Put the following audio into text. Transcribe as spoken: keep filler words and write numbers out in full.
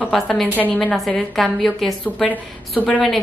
Papás también se animen a hacer el cambio, que es súper, súper beneficioso.